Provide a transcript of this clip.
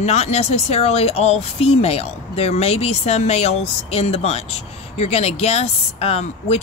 Not necessarily all female. There may be some males in the bunch. You're going to guess which